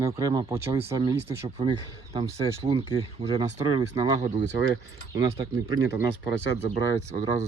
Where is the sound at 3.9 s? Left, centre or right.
Right.